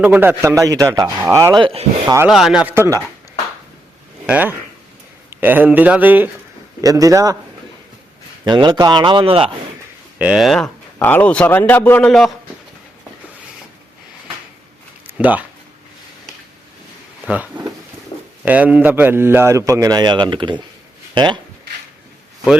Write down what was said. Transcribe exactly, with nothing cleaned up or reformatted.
കൊണ്ട് എത്തണ്ടാക്കിട്ടാ. ആള് ആള് അനർത്ഥണ്ട. ഏ, എന്തിനാത്? എന്തിനാ? ഞങ്ങൾ കാണാൻ വന്നതാ. ഏ, ആള് ഉസറന്റെ അബുവാണല്ലോ. ഇതാ. ആ, എന്താ എല്ലാരും ഇപ്പൊ ഇങ്ങനെയാ കണ്ടിക്കണ്? ഏ.